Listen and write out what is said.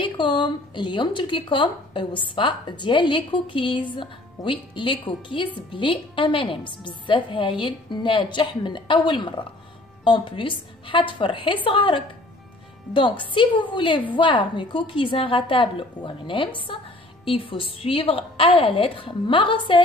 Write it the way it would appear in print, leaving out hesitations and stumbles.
عليكم. اليوم جبت لكم وصفه ديال les cookies. Oui, les cookies ب les M&M's، بزاف هايل، ناجح من أول مرة. En plus حتفرحي صغارك. Donc si vous voulez voir mes cookies inratables aux M&M's, il faut suivre à la lettre ma recette.